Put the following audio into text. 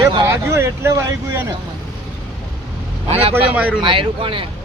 એ ભાગ્યો એટલે વાગ્યું એને. અમે કોઈએ માર્યું નથી. માર્યું કોણે?